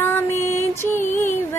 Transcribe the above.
में जीवन।